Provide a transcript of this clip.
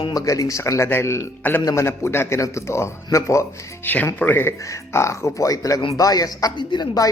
Magaling sa kanila dahil alam naman na po natin ang totoo. No po? Siyempre, ako po ay talagang bias at hindi lang bias.